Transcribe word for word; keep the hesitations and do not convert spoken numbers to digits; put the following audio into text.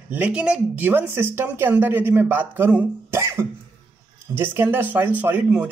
लेकिन एक given system के अंदर यदि मैं बात करूं जिसके अंदर सॉइल सॉलिड मौजूद।